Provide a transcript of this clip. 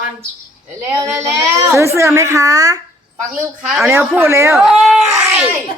เร็วเร็วเร็ว ซื้อเสื้อไหมคะ ฟังลูกค้า เอาเร็วพูดเร็ว ย